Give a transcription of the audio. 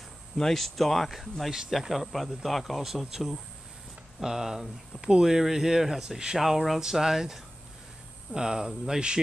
Nice dock, nice deck out by the dock also too. The pool area here has a shower outside. Nice.